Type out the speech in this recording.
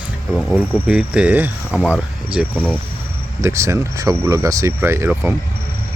এবং ওলকপিতে আমার যে কোনো দেখছেন সবগুলো গাছেই প্রায় এরকম।